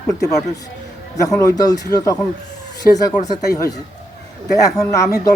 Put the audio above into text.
করতে পারবে। যখন ওই দল ছিল তখন সে যা করেছে তাই হয়েছে। তো এখন আমি দল।